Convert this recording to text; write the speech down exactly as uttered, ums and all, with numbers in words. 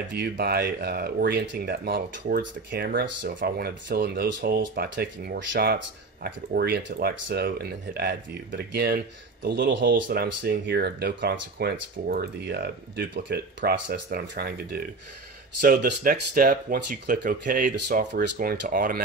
View by uh, orienting that model towards the camera. So if I wanted to fill in those holes by taking more shots, I could orient it like so and then hit add view. But again, the little holes that I'm seeing here have no consequence for the uh, duplicate process that I'm trying to do. So this next step, once you click OK, the software is going to automatically